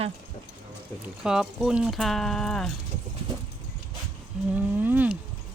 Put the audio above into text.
ขอบคุณค่ะ